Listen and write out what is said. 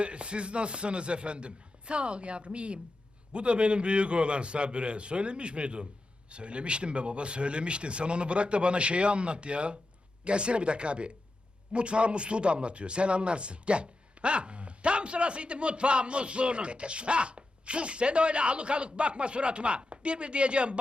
Siz nasılsınız efendim? Sağ ol yavrum, iyiyim. Bu da benim büyük oğlan Sabri. Söylemiş miydim? Söylemiştim be baba, söylemiştin. Sen onu bırak da bana şeyi anlat ya. Gelsene bir dakika abi. Mutfağın musluğu damlatıyor. Sen anlarsın. Gel. Ha, tam sırasıydı mutfağın musluğunun. Dede, sus, Ha, sus. Sen de öyle alık alık bakma suratıma. Bir bir diyeceğim.